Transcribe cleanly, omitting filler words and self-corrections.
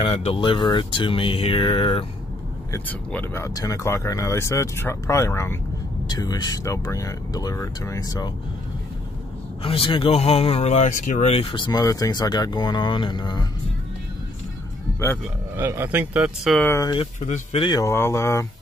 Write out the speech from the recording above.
Gonna deliver it to me here. It's what, about 10 o'clock right now. They said probably around 2-ish they'll bring it, deliver it to me. So I'm just gonna go home and relax, get ready for some other things I got going on, and I think that's it for this video. I'll